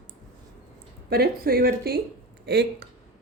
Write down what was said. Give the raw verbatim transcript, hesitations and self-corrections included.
परत सुईवरती एक.